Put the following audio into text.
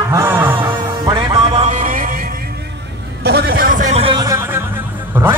हाँ, बड़े बाबा मेरे बहुत ही प्यार से।